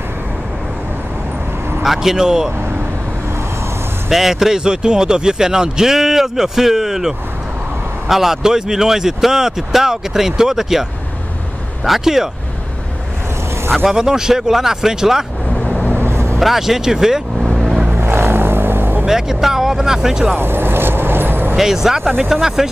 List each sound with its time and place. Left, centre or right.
1.8 s speech: centre
4.1 s speech: centre
13.8 s speech: centre
15.6 s vehicle: left
15.9 s vehicle: right
16.3 s speech: centre
17.6 s vehicle: centre
17.9 s vehicle: right
19.0 s speech: centre
20.3 s vehicle: right
21.5 s speech: centre